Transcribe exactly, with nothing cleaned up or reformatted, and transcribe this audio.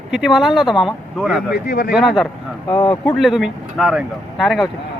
किती माल आणला होता मामा? दोन हजार. दोन हजार. अं, कुठले तुम्ही? नारायणगाव. नारायणगावचे.